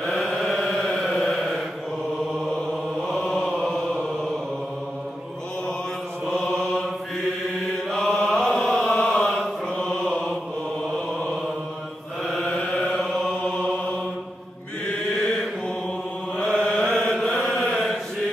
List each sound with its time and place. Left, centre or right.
0.0 s chant: centre
1.1 s mantra: centre
3.1 s mantra: centre
6.2 s mantra: centre
7.9 s chant: centre
9.7 s mantra: centre
10.9 s a sound: centre
12.4 s chant: centre
13.4 s mantra: centre
16.3 s mantra: centre